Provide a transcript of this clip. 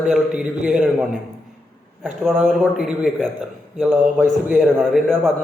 వీళ్ళు టీడీపీకి వేసారు అనుకోండి, వెస్ట్ గోదావరి కూడా టీడీపీకి ఎక్కువ వేస్తారు. వీళ్ళు వైసీపీకి వేసారు అనుకోండి. 2014.